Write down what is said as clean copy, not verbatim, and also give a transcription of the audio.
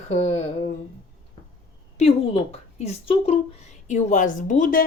Пігулок із цукру, і у вас буде.